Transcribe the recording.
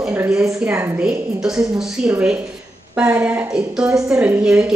En realidad es grande, entonces nos sirve para todo este relieve que